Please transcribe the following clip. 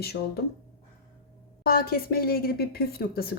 Oldum. Bağ kesme ile ilgili bir püf noktası.